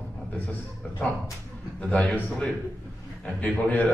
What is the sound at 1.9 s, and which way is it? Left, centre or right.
A man's voice, centre.